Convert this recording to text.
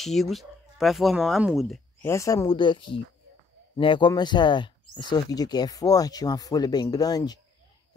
Antigos para formar uma muda. Essa muda aqui, né? Como essa orquídea aqui é forte, uma folha bem grande.